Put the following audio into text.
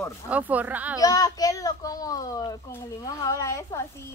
O forrado. Yo aquel lo como con limón, ahora eso así.